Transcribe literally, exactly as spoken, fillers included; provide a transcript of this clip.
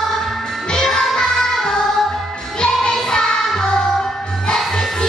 Miłą mamo, lepiej samo,